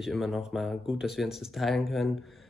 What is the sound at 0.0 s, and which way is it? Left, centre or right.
Speech, centre.